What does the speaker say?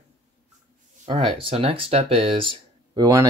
Alright, so next step is we want